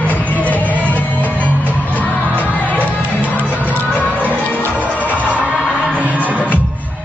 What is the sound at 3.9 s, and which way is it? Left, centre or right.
Music, left.